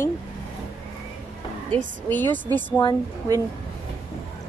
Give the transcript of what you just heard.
This, we use this one when